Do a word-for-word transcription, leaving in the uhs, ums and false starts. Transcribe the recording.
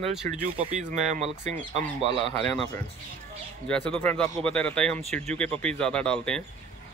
शिटजू puppies, मैं Malak Singh Ambala Haryana. Friends जैसे तो फ्रेंड्स आपको पता रहता है हम शिटजू के पपीज़ ज़्यादा डालते हैं।